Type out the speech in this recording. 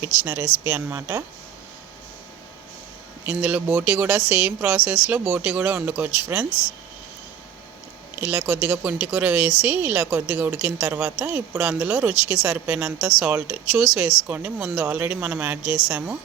ఇచ్చిన రెసిపీ అన్నమాట. ఇందులో బోటి కూడా సేమ్ ప్రాసెస్లో బోటి కూడా వండుకోవచ్చు ఫ్రెండ్స్. ఇలా కొద్దిగా పుంటికూర వేసి ఇలా కొద్దిగా ఉడికిన తర్వాత ఇప్పుడు అందులో రుచికి సరిపోయినంత సాల్ట్ చూసి వేసుకోండి. ముందు ఆల్రెడీ మనం యాడ్ చేసాము.